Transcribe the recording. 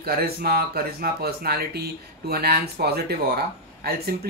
Charisma, charisma personality to enhance positive aura. I'll simply